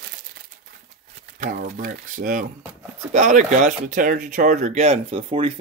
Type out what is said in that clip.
Power brick. So that's about it, guys, for the Tenergy charger. Again, for the